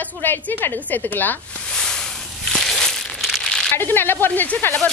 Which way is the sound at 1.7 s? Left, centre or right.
Centre.